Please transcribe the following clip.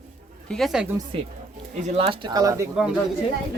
ঠিক আছে, একদম সেম। এই যে লাস্ট কালার দেখবো আমরা হচ্ছে।